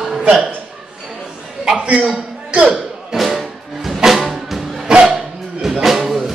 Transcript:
In fact, I feel good. I knew that I would.